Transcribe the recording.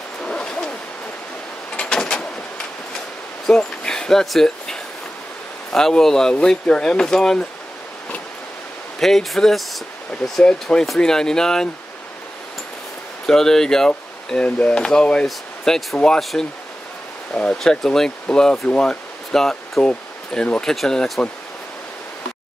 So that's it. I will link their Amazon page for this. Like I said, $23.99. So there you go. And as always, thanks for watching. Check the link below if you want. If not, cool. And we'll catch you on the next one.